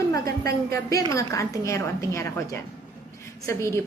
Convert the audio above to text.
Magandang gabi mga kaantingero, antingera ko dyan. Sa video.